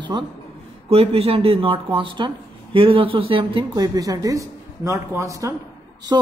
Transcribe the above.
1. Coefficient is not constant. Here is also same thing, coefficient is not constant. So